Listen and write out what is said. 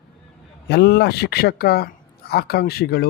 ಎಲ್ಲ ಶಿಕ್ಷಕ ಆಕಾಂಕ್ಷಿಗಳು.